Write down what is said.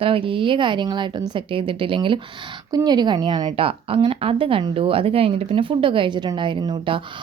വലിയ കാര്യങ്ങളായിട്ടൊന്നും സെറ്റ് ചെയ്തിട്ടില്ലെങ്കിലും കുഞ്ഞൊരു കണിയാണ് കേട്ടോ. അങ്ങനെ അത് കണ്ടു. അത് കഴിഞ്ഞിട്ട് പിന്നെ ഫുഡൊക്കെ കഴിച്ചിട്ടുണ്ടായിരുന്നു കേട്ടോ.